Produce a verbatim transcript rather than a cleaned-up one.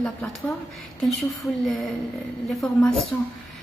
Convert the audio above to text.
La plateforme كنشوفوا les formations.